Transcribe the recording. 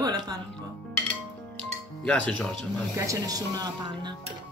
Vuoi la panna un po'? Grazie Giorgia. Non mi piace a nessuno la panna.